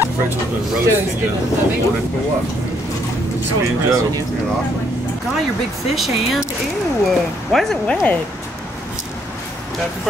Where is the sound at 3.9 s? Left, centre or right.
Right.